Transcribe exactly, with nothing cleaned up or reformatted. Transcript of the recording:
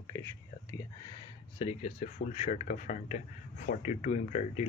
पेश की जाती है। इस तरीके से फुल शर्ट का फ्रंट है, forty two embroidery.